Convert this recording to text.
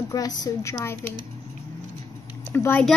Aggressive driving. But I